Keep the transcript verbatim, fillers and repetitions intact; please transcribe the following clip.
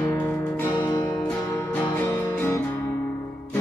(no speech)